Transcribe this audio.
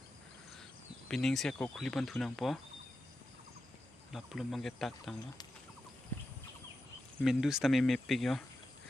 Pining si ako khuli pon thu nangpo. Lapu along abangke tak tanglo. Mendu sitame mepik jo.